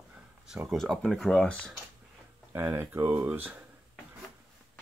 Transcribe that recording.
So it goes up and across, and it goes.